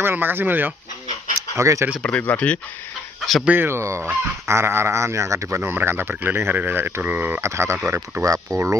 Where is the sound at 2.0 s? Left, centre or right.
Left.